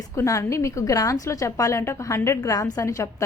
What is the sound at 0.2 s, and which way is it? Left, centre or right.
A woman's voice, left.